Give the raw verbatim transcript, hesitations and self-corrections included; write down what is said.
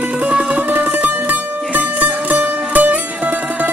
(no speech)